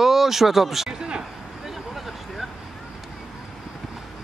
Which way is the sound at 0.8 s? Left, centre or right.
Centre.